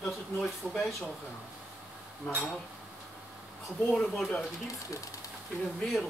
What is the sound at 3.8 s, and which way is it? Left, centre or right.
Speech, centre.